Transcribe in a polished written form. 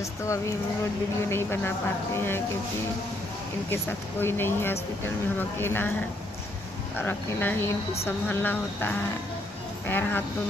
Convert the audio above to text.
दोस्तों अभी हम रोज़ वीडियो नहीं बना पाते हैं क्योंकि इनके साथ कोई नहीं है। हॉस्पिटल में हम अकेला हैं और अकेला ही इनको संभालना होता है। पैर हाथ दोनों।